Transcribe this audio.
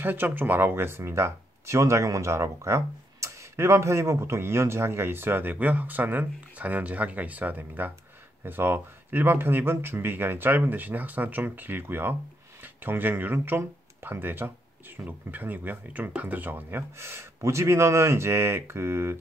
차이점 좀 알아보겠습니다. 지원 자격 먼저 알아볼까요? 일반 편입은 보통 2년제 학위가 있어야 되고요. 학사는 4년제 학위가 있어야 됩니다. 그래서 일반 편입은 준비 기간이 짧은 대신에 학사는 좀 길고요. 경쟁률은 좀 반대죠. 좀 높은 편이고요. 좀 반대로 적었네요. 모집 인원은 이제 그